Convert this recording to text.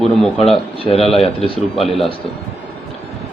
पूर्ण मोखाडा शहराला यात्रेचं रूप आलेलं असतं.